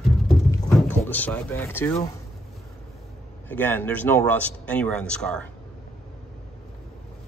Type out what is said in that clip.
Pull this side back too. Again, there's no rust anywhere on this car.